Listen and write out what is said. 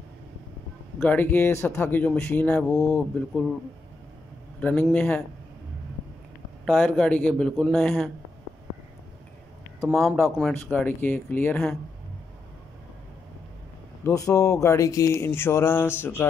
गाड़ी के सतह की जो मशीन है वो बिल्कुल रनिंग में है। टायर गाड़ी के बिल्कुल नए हैं। तमाम डॉक्यूमेंट्स गाड़ी के क्लियर हैं। दोस्तों, गाड़ी की इंश्योरेंस।